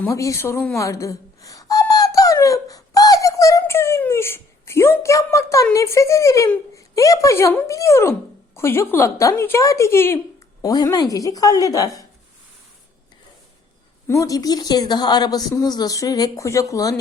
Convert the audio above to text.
Ama bir sorun vardı. Aman tanrım, bağcıklarım çözülmüş. Fiyonk yapmaktan nefret ederim. Ne yapacağımı biliyorum. Koca kulaktan rica edeceğim. O hemencecik halleder. Nodi bir kez daha arabasını hızla sürerek koca kulağın